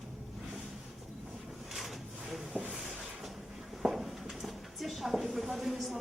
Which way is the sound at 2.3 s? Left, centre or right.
Centre.